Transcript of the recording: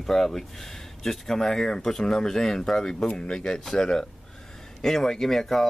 Probably just to come out here and put some numbers in, probably boom, they got set up. Anyway, give me a call.